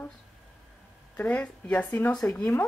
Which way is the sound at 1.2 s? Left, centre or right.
Centre.